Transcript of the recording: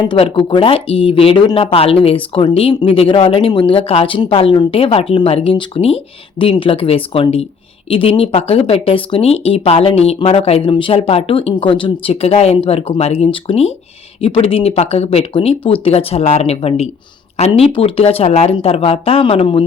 వరకు కూడా ఈ వేడూరిన పాలని వేసుకోండి. మీ దగ్గర ఆల్రెడీ ముందుగా కాచిన పాలను ఉంటే వాటిని మరిగించుకుని దీంట్లోకి వేసుకోండి. దీన్ని పక్కకు పెట్టేసుకుని ఈ పాలని మరొక 5 నిమిషాల పాటు ఇంకొంచెం చిక్కగా అయ్యేంత వరకు మరిగించుకుని ఇప్పుడు దీన్ని పక్కకు పెట్టుకుని పూర్తిగా చల్లారనివ్వండి. అన్నీ పూర్తిగా చల్లారిన తర్వాత మనం ముందు